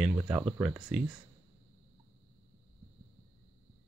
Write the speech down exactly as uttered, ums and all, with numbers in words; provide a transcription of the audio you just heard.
Without the parentheses.